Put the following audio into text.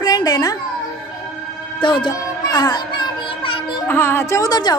Friend है ना, जाओ जाओ, हाँ हाँ हाँ, जाओ उधर जाओ।